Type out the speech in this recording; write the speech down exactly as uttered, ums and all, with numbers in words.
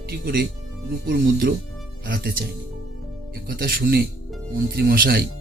একটি করে রূপোর মুদ্র হারাতে চায়নি। একথা শুনে মন্ত্রীমশাই।